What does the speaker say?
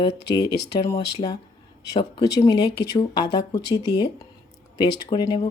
জয়ত্রী, star মশলা সব কিছু মিলে কিছু আদা কুচি দিয়ে পেস্ট করে নেব।